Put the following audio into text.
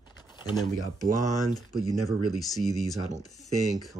And then we got blonde, but you never really see these, I don't think.